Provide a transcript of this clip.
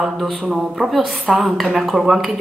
Sono proprio stanca, mi accorgo anche gli